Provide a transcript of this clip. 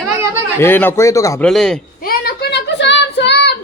हे नको, येतो घाबरले. हे नको नको, सोम सोम.